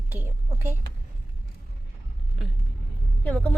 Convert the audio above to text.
ചെയ്യും. ഓക്കെ, നമുക്ക്.